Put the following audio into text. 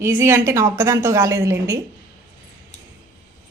ఈజీగా అంటే నా ఒక్కదాంతో కాలేదులేండి.